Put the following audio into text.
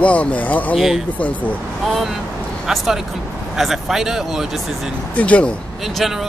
While now. How long you been fighting for? I started as a fighter or just as in? In general. In general,